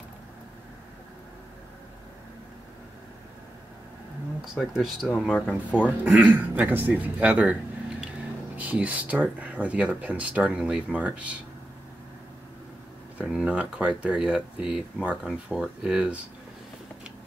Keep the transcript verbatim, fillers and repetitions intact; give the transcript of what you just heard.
Looks like there's still a mark on four. I can see the other key start, or the other pin starting to leave marks. They're not quite there yet. The mark on four is